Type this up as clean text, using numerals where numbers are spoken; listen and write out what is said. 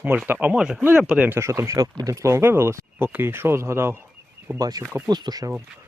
Може так, а може. Ну, я подивимося, що там ще одним словом вивелось. Поки йшов, згадав, побачив капусту, ще вам.